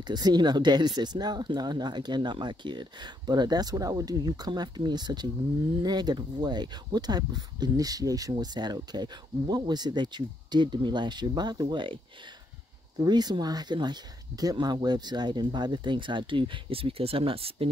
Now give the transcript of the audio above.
Because, you know, Daddy says, no, no, no, again, not my kid. But that's what I would do. You come after me in such a negative way. What type of initiation was that, okay? What was it that you did to me last year? By the way, the reason why I can, like, get my website and buy the things I do is because I'm not spending